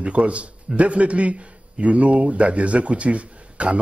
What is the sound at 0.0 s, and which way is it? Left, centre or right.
Speech, right.